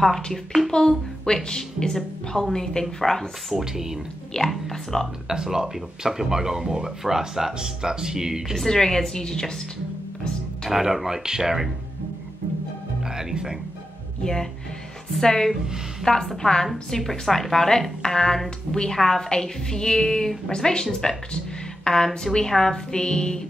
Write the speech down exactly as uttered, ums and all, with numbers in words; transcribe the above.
Party of people, which is a whole new thing for us. Like fourteen. Yeah, that's a lot. That's a lot of people. Some people might go on more, but for us, that's that's huge. Considering it's usually just us. And I don't like sharing anything. Yeah. So that's the plan. Super excited about it. And we have a few reservations booked. Um, so we have the